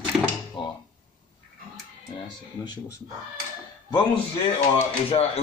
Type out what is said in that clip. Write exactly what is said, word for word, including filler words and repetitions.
Ó. Essa aqui não chegou a cinquenta. Vamos ver, ó, eu já... Eu